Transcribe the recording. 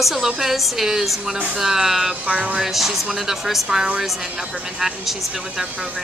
Rosa Lopez is one of the borrowers. She's one of the first borrowers in Upper Manhattan. She's been with our program.